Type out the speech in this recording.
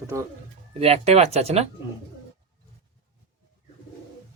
দুটো, এদের একটাই বাচ্চা আছে না? হুম।